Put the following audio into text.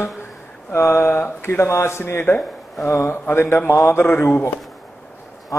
കീടനാശിനിയുടെ അതിന്റെ മാതൃരൂപം.